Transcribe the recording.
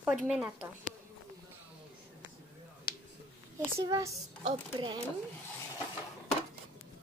Pojďme na to. Já si vás oprem.